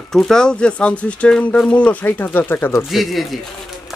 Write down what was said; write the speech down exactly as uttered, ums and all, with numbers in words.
Total যে sound সিস্টেমটার মূল্য ষাট হাজার টাকা ধরছে। জি জি জি।